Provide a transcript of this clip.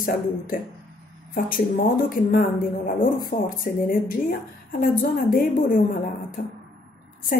Salute. Faccio in modo che mandino la loro forza ed energia alla zona debole o malata.